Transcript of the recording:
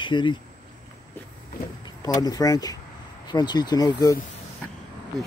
Shitty. Pardon the French. Front seats are no good. They're